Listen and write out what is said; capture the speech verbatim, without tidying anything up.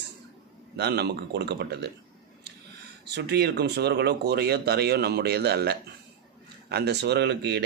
தான் நமக்கு கொடுக்கப்பட்டது. சுற்றி இருக்கும் சுவர்களோ கூரையோ தரையோ நம்முடையது அல்ல. அந்த சுவர்களுக்கு இடை.